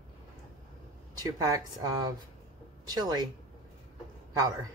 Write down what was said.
2 packs of chili powder.